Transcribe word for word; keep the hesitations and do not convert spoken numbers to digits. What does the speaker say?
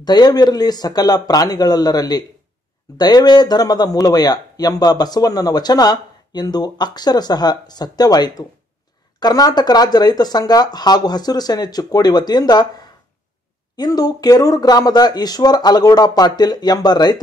ದಯವಿರಲಿ ಸಕಲ ಪ್ರಾಣಿಗಳೆಲ್ಲರಲ್ಲಿ, ದಯವೇ ಧರ್ಮದ ಮೂಲವಯ ಎಂಬ ಬಸವಣ್ಣನ ವಚನ ಇಂದು ಅಕ್ಷರಶಃ ಸತ್ಯವಾಯಿತು. ಕರ್ನಾಟಕ ರಾಜ್ಯ ರೈತ ಸಂಘ ಹಾಗೂ ಹಸಿರು ಸೇನೆ ಚಿಕ್ಕೋಡಿ ವತಿಯಿಂದ ಇಂದು ಕೇರೂರು ಗ್ರಾಮದ ಈಶ್ವರ್ ಅಲಗೌಡ ಪಾಟೀಲ್ ಎಂಬ ರೈತ.